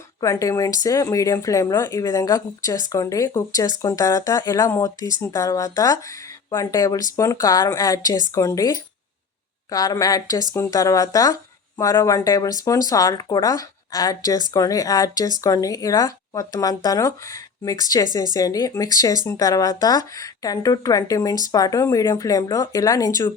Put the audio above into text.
20 minutes medium ఫ్లేమ్లో ఈ విధంగా కుక్ చేసుకోండి. కుక్ చేసుకున్న తర్వాత ఇలా మూత తీసిన తర్వాత 1 టేబుల్ స్పూన్ కారం యాడ్ చేసుకోండి. కారం యాడ్ చేసుకున్న తర్వాత మరో 1 table spoon salt కూడా యాడ్ చేసుకోండి. యాడ్ చేసుకోండి. ఇలా మొత్తం అంతాను మిక్స్ చేసేసేయండి. మిక్స్ చేసిన తర్వాత 10 టు 20 మినిట్స్ పాటు మీడియం ఫ్లేమ్లో ఇలా నేను.